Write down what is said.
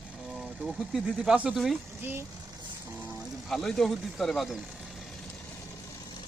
ও, তো ওষুধ কি দিতে পারছো তুমি? জি। ও, এই তো ভালোই তো ওষুধ দিতে পারে বাদন।